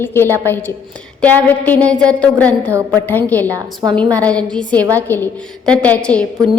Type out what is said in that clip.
केला पाहिजे. त्या व्यक्तीने जर तो ग्रंथ पठण केला, स्वामी महाराजांची सेवा केली तर त्याचे पुण्य.